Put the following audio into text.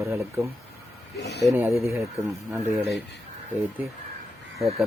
அவர்களுக்கும் ஏனைய அதிதிகளுக்கும் நன்றிகளை தெரிவித்து.